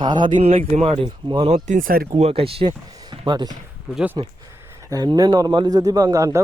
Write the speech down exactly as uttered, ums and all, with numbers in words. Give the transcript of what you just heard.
সারাদিন লাগছে মাটি, মনে হয় তিন চার কুয়া কাইছে মাটি, বুঝছস না? এমনি নর্মালি যদি বা গানটা।